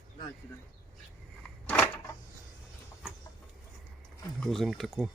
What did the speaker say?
Дай, кидай. Грузимо таку.